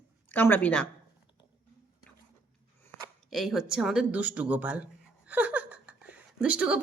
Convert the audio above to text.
কামড়াবি না। এই হচ্ছে আমাদের দুষ্টু গোপাল। দুষ্টু গোপাল।